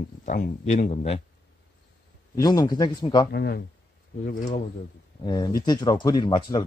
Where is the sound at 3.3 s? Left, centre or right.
Left.